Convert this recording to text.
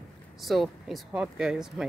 So it's hot, guys. My